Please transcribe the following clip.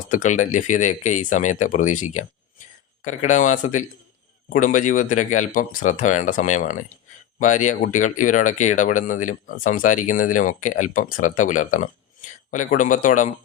വസ്തുക്കളുടെ ലഭ്യതയൊക്കെ ഈ സമയത്ത് പ്രതീക്ഷിക്കാം. കർക്കിടക മാസത്തിൽ കുടുംബജീവിതത്തിലൊക്കെ അല്പം ശ്രദ്ധ വേണ്ട സമയമാണ്. ഭാര്യ, കുട്ടികൾ ഇവരോടൊക്കെ ഇടപെടുന്നതിലും സംസാരിക്കുന്നതിലുമൊക്കെ അല്പം ശ്രദ്ധ പുലർത്തണം. അതുപോലെ കുടുംബത്തോടൊപ്പം.